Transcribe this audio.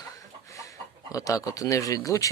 Отак от вони вже відлучені.